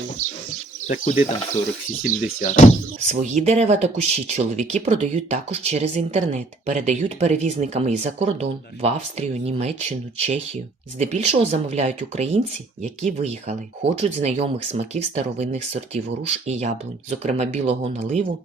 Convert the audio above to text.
Та куди там 40, 70? Свої дерева та кущі чоловіки продають також через інтернет, передають перевізниками і за кордон, в Австрію, Німеччину, Чехію. Здебільшого замовляють українці, які виїхали, хочуть знайомих смаків старовинних сортів груш і яблунь, зокрема білого наливу.